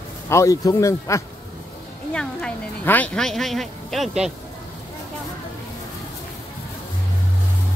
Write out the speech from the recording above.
เอาอีกถุงหนึ่งไป ອີຫຍັງໃຫ້ໃນນີ້? ให้กำลังใจ.